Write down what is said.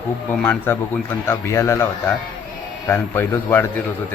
खूप माणसा बघून पण ता भियालेला होता, कारण पहिलोच वाढदिवस होतो.